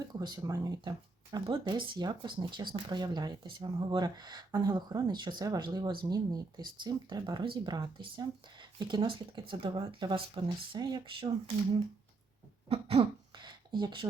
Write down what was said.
Когось обманюєте, або десь якось нечесно проявляєтесь. Вам говорить ангел-охоронець, що це важливо змінити. З цим треба розібратися. Які наслідки це для вас понесе, якщо.